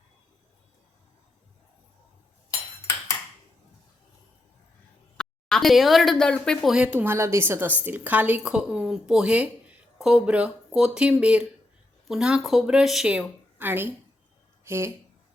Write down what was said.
Layered दडपे पोहे तुम्हाला दिसत असतील. खाली पोहे, खोबरं, कोथिंबीर, पुन्हा खोबरं, शेव आणि हे.